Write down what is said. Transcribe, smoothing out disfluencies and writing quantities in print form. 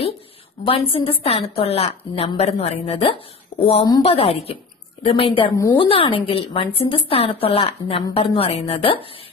വൺസിന്റെ സ്ഥാനത്തുള്ള നമ്പർ എന്ന് പറയുന്നത് 9 ആയിരിക്കും. റിമൈൻഡർ 3 ആണെങ്കിൽ വൺസിന്റെ സ്ഥാനത്തുള്ള നമ്പർ എന്ന് പറയുന്നത്